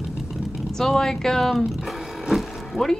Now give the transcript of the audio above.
So like, what do